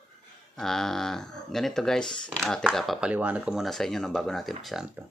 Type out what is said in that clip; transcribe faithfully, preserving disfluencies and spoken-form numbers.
Ah, ganito guys, ah, teka, papaliwanag ko muna sa inyo no, bago natin umpisahan to.